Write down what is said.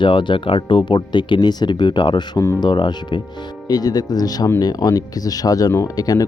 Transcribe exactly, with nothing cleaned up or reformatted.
যাওয়া যাক, আর একটু উপর থেকে নিচের ভিউটা আরো সুন্দর আসবে। এই যে দেখতেছেন সামনে অনেক কিছু সাজানো, এখানে।